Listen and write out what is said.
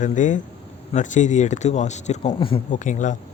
இருந்தே நற்செய்தி எடுத்து வாசிச்சிருக்கோம். ஓகேங்களா?